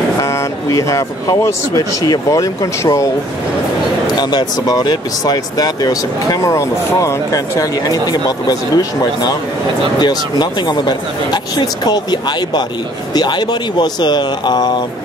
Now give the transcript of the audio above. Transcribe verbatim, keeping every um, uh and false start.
And we have a power switch here, volume control, and that's about it. Besides that, there's a camera on the front. Can't tell you anything about the resolution right now. There's nothing on the back. Actually, it's called the iBuddy. The iBuddy was a, uh,